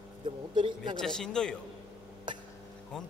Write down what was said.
でも本当にめっちゃしんどいよ。本。